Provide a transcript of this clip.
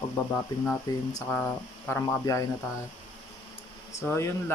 Pagbabuffing natin, saka para makabiyahe na tayo. So yun lang.